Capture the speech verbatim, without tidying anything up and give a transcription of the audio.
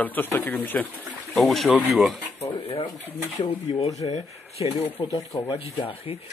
Ale coś takiego mi się o uszy obiło. To ja, mi się obiło, że chcieli opodatkować dachy.